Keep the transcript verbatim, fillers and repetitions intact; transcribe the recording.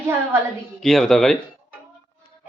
কি হবে বলো দেখি। কি হবে তরকারি?